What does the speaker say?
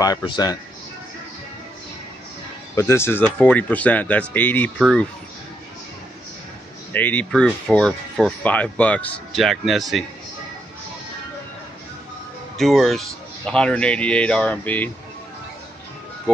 5%. But this is a 40%. That's 80 proof. 80 proof for $5. Jack Nessy. Dewar's, 188 RMB.